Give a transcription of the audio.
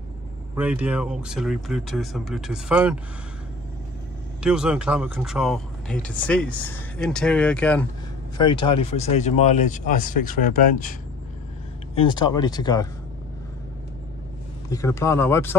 Radio, auxiliary, Bluetooth and Bluetooth phone, dual zone climate control and heated seats. Interior again, very tidy for its age and mileage, Isofix rear bench, in stock, ready to go. You can apply on our website.